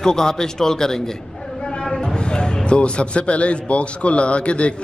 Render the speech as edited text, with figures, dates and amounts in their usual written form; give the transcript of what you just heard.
को कहाँ पे इंस्टॉल करेंगे। तो सबसे पहले इस बॉक्स को लगा के देखते।